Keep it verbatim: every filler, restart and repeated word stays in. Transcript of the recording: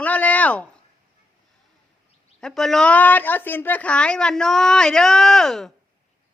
เราแล้ว ไอ้ปลอดเอาสินไปขายวันน้อยเด้อ